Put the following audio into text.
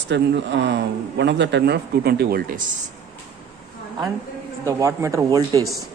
Terminal, one of the terminal of 220 voltage, and the wattmeter voltage.